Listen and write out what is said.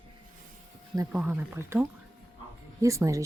Непогане пальто і знижечка.